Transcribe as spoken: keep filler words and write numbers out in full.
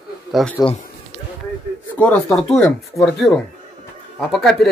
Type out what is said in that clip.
Так что скоро стартуем в квартиру. А пока пере...